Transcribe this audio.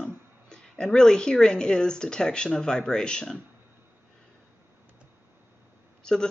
And really, hearing is detection of vibration. So the